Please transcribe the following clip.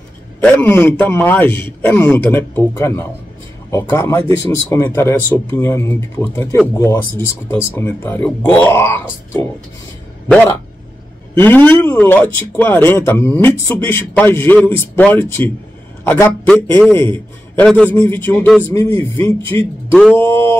É muita margem, é muita, não é pouca não. Ok? Mas deixa nos comentários, a sua opinião é muito importante. Eu gosto de escutar os comentários, eu gosto. Bora! E lote 40, Mitsubishi Pajero Sport HPE, era 2021, 2022.